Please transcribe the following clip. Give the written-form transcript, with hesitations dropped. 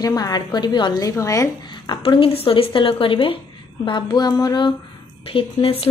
ମୁଁ ଆଡ଼୍ କରିବି olive oil. ଆପଣ କିନ୍ତୁ ସୋରିଷ ତେଲ କରିବେ। ବାବୁ ଆମର ଫିଟନେସ୍।